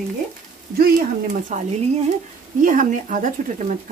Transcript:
जो ये हमने मसाले लिए हैं, ये हमने आधा छोटा चम्मच।